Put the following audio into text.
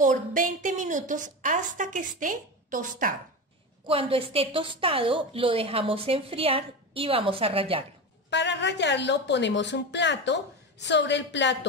Por 20 minutos hasta que esté tostado. Cuando esté tostado, lo dejamos enfriar y vamos a rallarlo. Para rallarlo ponemos un plato, sobre el plato.